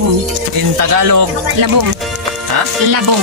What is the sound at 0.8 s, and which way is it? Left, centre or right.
Speech, right.